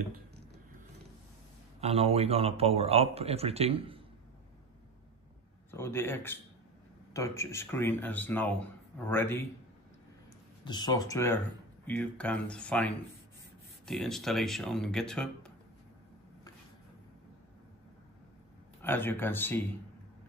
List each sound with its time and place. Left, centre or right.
1.8 s speech: right
5.7 s speech: centre
10.6 s speech: centre
18.8 s speech: centre